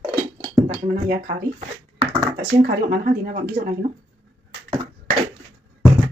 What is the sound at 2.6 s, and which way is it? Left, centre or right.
A woman's voice, right.